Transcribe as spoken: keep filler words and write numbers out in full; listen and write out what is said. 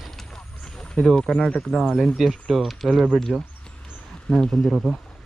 ಇದು ಕರ್ನಾಟಕದ ಲೆಂತಿಯೆಸ್ಟ್ railway bridge ನಾವು ಬಂದಿರೋದು.